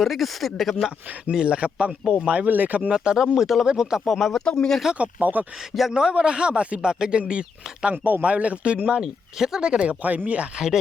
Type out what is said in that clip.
ลิขสิทธิ์นะครับนะ นี่แหละครับ ตั้งเป้าหมายไว้เลยครับนะ แต่ละมื้อแต่ละเว็นผมตั้งเป้าหมายว่าต้องมีเงินเข้ากระเป๋าครับ อย่างน้อยวันละ 5 บาท 10 บาทก็ยังดี ตั้งเป้าหมายไว้เลยครับ ตื่นมานี่เฮ็ดจั่งใดก็ได้ครับ ขอให้มีให้ได้